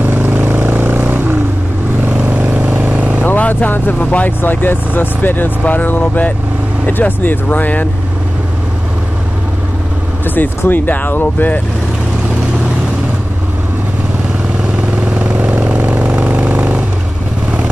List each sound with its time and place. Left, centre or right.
0.0 s vehicle: right
2.5 s vehicle: right
2.9 s vehicle: right
3.3 s vehicle: left
4.4 s speech: left
10.2 s speech: left
15.1 s vehicle: right